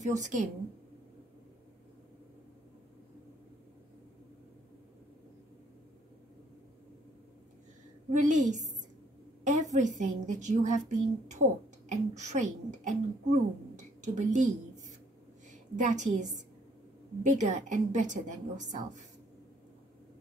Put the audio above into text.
Your skin. Release everything that you have been taught and trained and groomed to believe that is bigger and better than yourself.